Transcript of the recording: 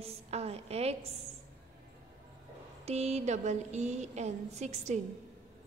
SIXTEEN 16.